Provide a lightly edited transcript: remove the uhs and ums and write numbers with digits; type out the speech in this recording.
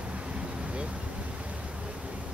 Yego.